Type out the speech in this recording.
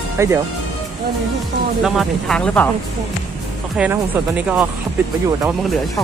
เฮ้ยเดี๋ยว เรามาผิดทางหรือเปล่า โอเคนะผมส่วนตอนนี้ก็เขาปิดไปอยู่แต่ว่ามันเหลือช่อง